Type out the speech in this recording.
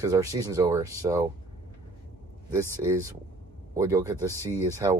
Because our season's over, so this is what you'll get to see is how